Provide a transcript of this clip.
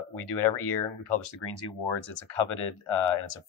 We do it every year. We publish the Greenzie Awards. It's a coveted and it's a